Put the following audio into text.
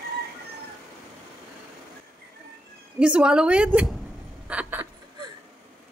You swallow it?